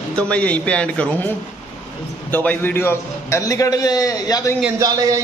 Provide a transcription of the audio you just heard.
तो मैं यहीं पे एंड करूँ हूँ। तो भाई वीडियो लिकड़ ले या तो इंगेन जाले या।